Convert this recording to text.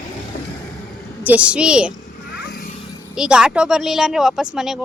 ಜಶ್ವಿ, ಈಗ ಆಟೋ ಬರಲಿಲ್ಲ ಅಂದರೆ ವಾಪಸ್ ಮನೆಗೆ.